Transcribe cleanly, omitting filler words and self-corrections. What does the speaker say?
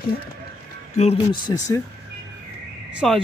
Gördüğünüz sesi sadece.